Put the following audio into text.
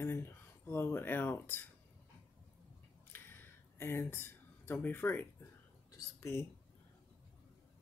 And then blow it out. And don't be afraid. Just be.